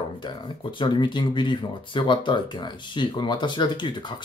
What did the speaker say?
みたいなね、こっちの limiting belief の方が強かったらいけないし、この私ができるという確